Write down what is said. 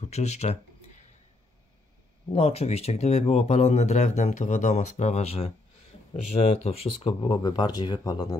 Tu czyszczę. No oczywiście, gdyby było palone drewnem, to wiadoma sprawa, że to wszystko byłoby bardziej wypalone.